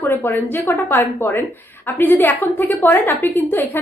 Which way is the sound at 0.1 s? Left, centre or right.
Left.